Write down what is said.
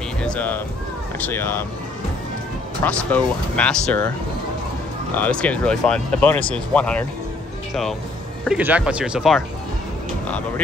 Is actually Crossbow Master. This game is really fun. The bonus is 100. So pretty good jackpots here so far. Over here.